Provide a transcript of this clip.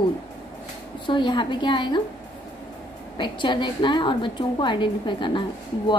सो यहाँ पे क्या आएगा, पिक्चर देखना है और बच्चों को आइडेंटिफाई करना है।